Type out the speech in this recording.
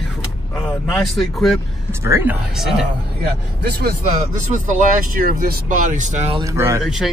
Nicely equipped. It's very nice, isn't it? Yeah. This was the last year of this body style. And Right. They changed.